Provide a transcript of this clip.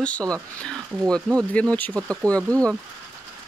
Слышала. Вот. Ну, две ночи вот такое было.